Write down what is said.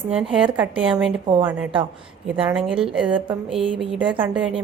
ഞാൻ hair cut ചെയ്യാൻ വേണ്ടി പോവാണ് കേട്ടോ. ഇതാണെങ്കിൽ ഇതിപ്പം ഈ വീഡിയോ കണ്ടു കഴിയുമ്പോൾ.